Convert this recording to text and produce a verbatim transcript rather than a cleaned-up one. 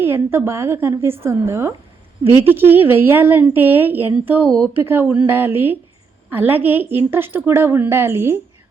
ఎంత బాగా కనిపిస్తుందో. వీటికి వెయ్యాలంటే ఎంతో ఓపిక ఉండాలి, అలాగే ఇంట్రెస్ట్ కూడా ఉండాలి.